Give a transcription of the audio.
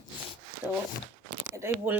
তো এটাই বল।